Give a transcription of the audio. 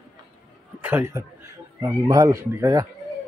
Kaya. Namin mahal, hindi kaya.